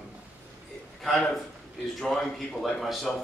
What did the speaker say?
It kind of is drawing people like myself.